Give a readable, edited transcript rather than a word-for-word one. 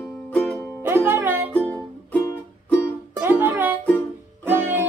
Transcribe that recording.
Re fa re. Re fa re. Re.